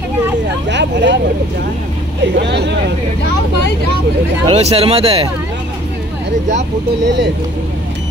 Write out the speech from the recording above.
अरे, शर्मात आहे. अरे जा, फोटो ले ले.